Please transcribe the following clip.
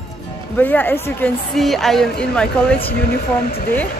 But yeah, as you can see, I am in my college uniform today.